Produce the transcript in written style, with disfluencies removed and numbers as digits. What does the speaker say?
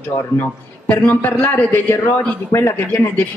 Giorno, per non parlare degli errori di quella che viene definita.